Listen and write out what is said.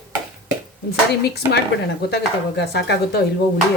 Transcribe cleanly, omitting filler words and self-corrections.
ಒಂದು ಸರಿ ಮಿಕ್ಸ್ ಮಾಡಿಬಿಡೋಣ, ಗೊತ್ತಾಗುತ್ತೆ ಅವಾಗ ಸಾಕಾಗುತ್ತೋ ಇಲ್ವೋ ಹುಳಿ.